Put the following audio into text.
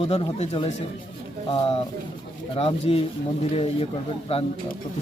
উদ্বোধন হতে চলেছে। রামজি মন্দিরে ইয়ে করবেন, প্রাণ।